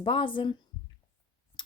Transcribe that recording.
Бази.